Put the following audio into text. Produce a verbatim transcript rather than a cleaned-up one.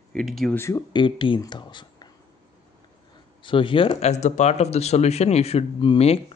It gives you eighteen thousand. So here, as the part of the solution, you should make